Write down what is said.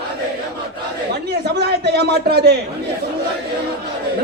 வன்னிய சமுதாயத்தை ஏமாற்றாதே.